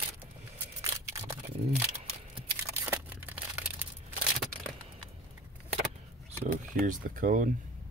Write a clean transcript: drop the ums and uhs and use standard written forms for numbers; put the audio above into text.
Okay. So here's the code.